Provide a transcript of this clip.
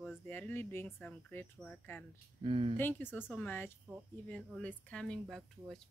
They are really doing some great work, and thank you so, so much for even always coming back to watch.